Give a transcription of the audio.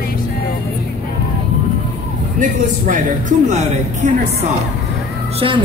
Nicholas Ryder, cum laude, Kennesaw. Shanley.